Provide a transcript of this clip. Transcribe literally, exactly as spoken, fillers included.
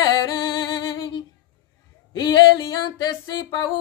E ele antecipa o